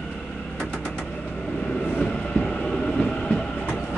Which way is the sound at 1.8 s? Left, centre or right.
Left.